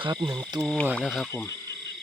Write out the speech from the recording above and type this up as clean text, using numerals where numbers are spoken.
ครับหนึ่งตัวนะครับผม